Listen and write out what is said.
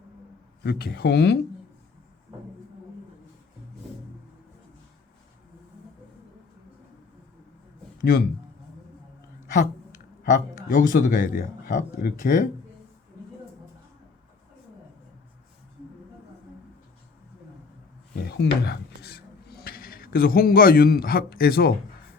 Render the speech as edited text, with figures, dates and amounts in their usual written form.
이렇게 홍, 윤, 학, 학 여기서도 가야 돼요. 학 이렇게 예, 홍윤학. 그래서 홍과 윤학에서.